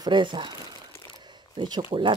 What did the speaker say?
Fresa, de chocolate.